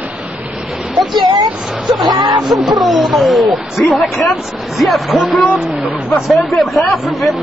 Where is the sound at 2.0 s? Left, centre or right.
Centre.